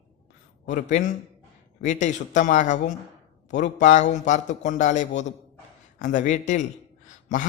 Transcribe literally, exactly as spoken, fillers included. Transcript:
ஒரு பெண் வீட்டை சுத்தமாகவும் பொறுப்பாகவும் பார்த்து கொண்டாலே போதும், அந்த வீட்டில் மகா.